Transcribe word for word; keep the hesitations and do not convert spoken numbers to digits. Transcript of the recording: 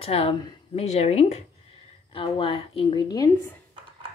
Um, measuring our ingredients.